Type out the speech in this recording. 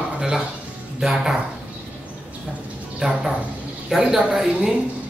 Adalah data. Data. Dari data ini